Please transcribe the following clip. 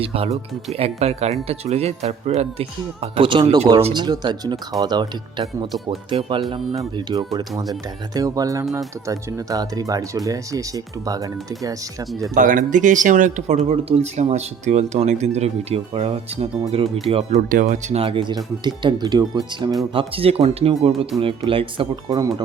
ভালো, কিন্তু একবার কারেন্টটা চলে যায়, তারপরে আর দেখি পাখা প্রচণ্ড গরম ছিল, তার জন্য খাওয়া দাওয়া ঠিকঠাক মতো করতেও পারলাম না, ভিডিও করে তোমাদের দেখাতেও পারলাম না। তো তার জন্য তাড়াতাড়ি বাড়ি চলে আসি। এসে একটু বাগানের দিকে আসলাম, যে বাগানের দিকে এসে আমরা একটু ফটো ফটো তুলছিলাম। আর সত্যি বলতে অনেকদিন ধরে ভিডিও করা হচ্ছে না, তোমাদেরও ভিডিও আপলোড দেওয়া হচ্ছে না। আগে যেরকম ঠিকঠাক ভিডিও করছিলাম, এবার ভাবছি যে কন্টিনিউ করবো। তোমরা একটু লাইক সাপোর্ট করো। মোটামুটি।